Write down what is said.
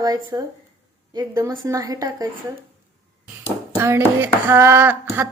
लावायचं, एकदमच नाही टाकायचं. आणि हा.